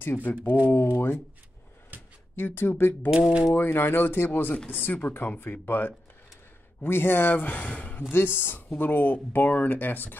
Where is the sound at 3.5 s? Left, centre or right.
Left.